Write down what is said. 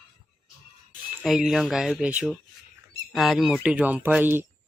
અહીં ગાયો ભેંસો. આજ મોટી જોમફળી.